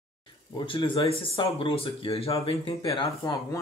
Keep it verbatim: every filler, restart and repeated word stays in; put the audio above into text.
Vou utilizar esse sal grosso aqui, ele já vem temperado com alguma